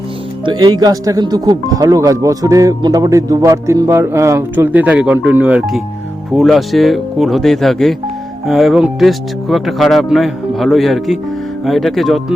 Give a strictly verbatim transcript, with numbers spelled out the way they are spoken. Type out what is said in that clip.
তো এই গাছটা কিন্তু খুব ভালো গাছ, বছরে মোটামুটি দুবার তিনবার চলতেই থাকে কন্টিনিউ আর কি, ফুল আসে, কুল হতেই থাকে এবং টেস্ট খুব একটা খারাপ নয়, ভালোই আর কি। এটাকে যত্ন।